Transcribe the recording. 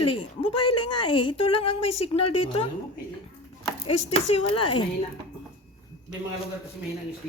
Mobile nga eh. Ito lang ang may signal dito. Ah, mobile. STC wala eh. Mahina. May mga lugar kasi mahina ang.